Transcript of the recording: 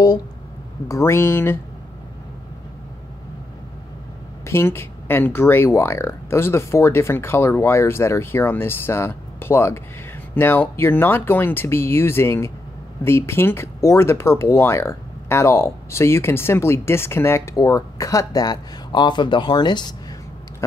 Green, pink, and gray wire. Those are the four different colored wires that are here on this plug. Now, you're not going to be using the pink or the purple wire at all. So you can simply disconnect or cut that off of the harness.